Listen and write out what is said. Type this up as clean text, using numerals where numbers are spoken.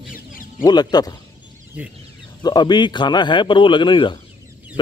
वो लगता था। जी। तो अभी खाना है पर वो लग नहीं रहा।